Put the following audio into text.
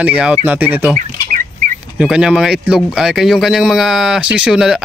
I-out natin ito. Yung kanyang mga itlog, ay yung kanyang mga sisiw na.